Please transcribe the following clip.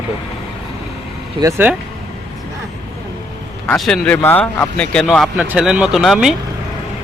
ঠিক আছে, আসেন রে মা। আপনি কেন আপনার ছেলের মতো না আমি?